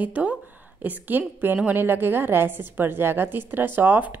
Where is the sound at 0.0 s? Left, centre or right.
Right.